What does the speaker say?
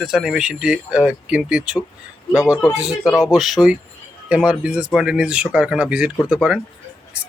চান, এই মেশিনটি কিনতে ইচ্ছুক, ব্যবহার করতে ইচ্ছুক, তারা অবশ্যই এমআর বিজনেস পয়েন্টের নিজস্ব কারখানা ভিজিট করতে পারেন।